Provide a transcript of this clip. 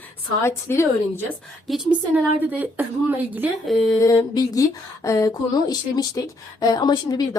Saatleri öğreneceğiz. Geçmiş senelerde de bununla ilgili bilgi, konu işlemiştik. Ama şimdi bir